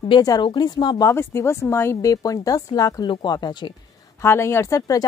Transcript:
2019માં 22 દિવસમાં અહીં 2.10 લાખ લોકો આવ્યા છે. હાલ અહીં 68 પ્રજા.